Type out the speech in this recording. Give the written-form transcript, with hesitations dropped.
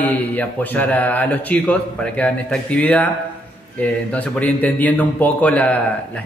Y apoyar a los chicos para que hagan esta actividad. Entonces por ahí entendiendo un poco las